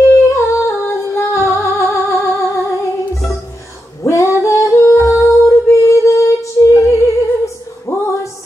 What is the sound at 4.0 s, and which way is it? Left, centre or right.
Female singing, left.